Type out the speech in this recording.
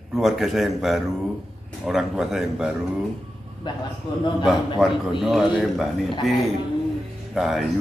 Keluarga saya yang baru, orang tua saya yang baru, Mbah Wargono, Mbah Wargono, are Mbah Niti, Rahayu.